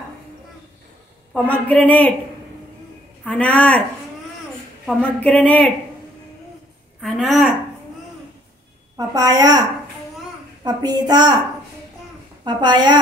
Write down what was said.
Pomegranate, अनार, pomegranate, अनार, papaya, पपीता, पपाया।